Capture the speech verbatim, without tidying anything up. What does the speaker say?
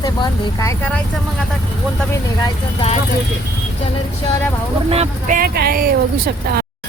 ते बंद आहे. काय करायचं मग आता? कोणता बी निघायचं, जायचं. चला, रिक्षावाल्या भाऊ. पूर्ण पॅक आहे, बघू शकता.